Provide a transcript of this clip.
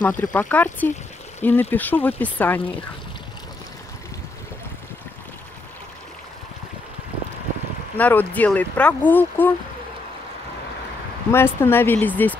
Смотрю по карте и напишу в описаниях. Народ делает прогулку. Мы остановились здесь.